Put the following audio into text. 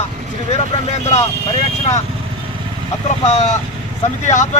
శ్రీ వీరబ్రహ్మేంద్ర పరిరక్షణ హక్కుల సమితి ఆధ్వర్యంలో.